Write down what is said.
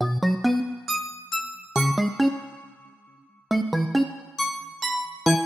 (no speech)